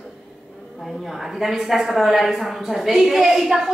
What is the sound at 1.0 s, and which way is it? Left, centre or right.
A woman's voice, centre.